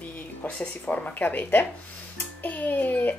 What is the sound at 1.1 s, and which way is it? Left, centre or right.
Speech, left.